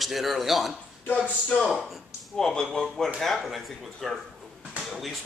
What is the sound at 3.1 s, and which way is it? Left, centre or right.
Speech, centre.